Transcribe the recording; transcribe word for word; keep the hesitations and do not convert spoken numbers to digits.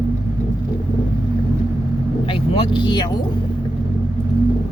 ไอหัวเขียว